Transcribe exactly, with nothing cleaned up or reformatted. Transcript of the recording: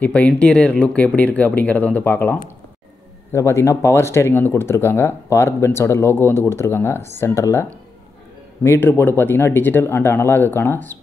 இப்போ interior look எப்படி இருக்குது அப்படிங்கிறத வந்து பார்க்கலாம். இதில் பார்த்தீங்கன்னா பவர் ஸ்டேரிங் வந்து கொடுத்துருக்காங்க. பாரத் பென்ஸோட லோகோ வந்து கொடுத்துருக்காங்க சென்டரில். மீட்ரு போர்டு பார்த்தீங்கன்னா டிஜிட்டல் அண்ட் அனலாகுக்கான.